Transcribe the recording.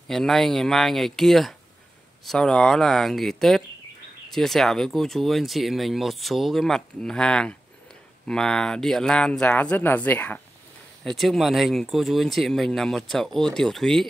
Ngày nay, ngày mai, ngày kia, sau đó là nghỉ Tết. Chia sẻ với cô chú anh chị mình một số cái mặt hàng mà địa lan giá rất là rẻ. Trước màn hình cô chú anh chị mình là một chậu ô tiểu thúy.